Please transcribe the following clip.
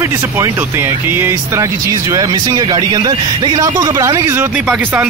Disappoint होते हैं कि ये इस तरह की चीज़ जो है मिसिंग है गाड़ी के अंदर, लेकिन आपको घबराने की जरूरत नहीं। पाकिस्तान।